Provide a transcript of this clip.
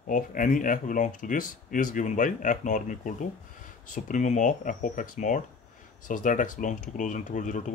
Of any f belongs to this is given by f norm equal to supremum of f of x mod such that x belongs to closed interval 0 to